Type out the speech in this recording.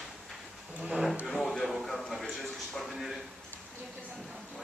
Biroul de avocat Nagăjescu și parteneri. Reprezentant.